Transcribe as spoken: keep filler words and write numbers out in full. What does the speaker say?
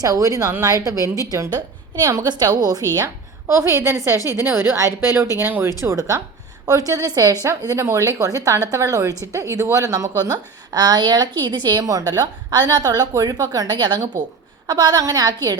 ചവ്വരി നന്നായിട്ട് വെന്തിട്ടുണ്ട്. ഇനി നമുക്ക് സ്റ്റൗ ഓഫ് ചെയ്യാം. ഓഫ് ചെയ്തതിന് ശേഷം ഇതിനെ ഒരു അരിപ്പയിലോട്ട് ഇങ്ങനെ ഒഴിച്ചു കൊടുക്കാം. ഒഴിച്ചതിന് ശേഷം ഇതിന്റെ മുകളിലേക്ക് കുറച്ച് തണുത്ത വെള്ളം ഒഴിച്ചിട്ട് ഇതുപോലെ നമുക്കൊന്ന് ഇളക്കി ഇത് ചെയ്യുമ്പോൾ ഉണ്ടല്ലോ, അതിനകത്തുള്ള കൊഴുപ്പൊക്കെ ഉണ്ടെങ്കിൽ അതങ്ങ് പോവും. അപ്പോൾ അതങ്ങനെ ആക്കിയെടുത്തു.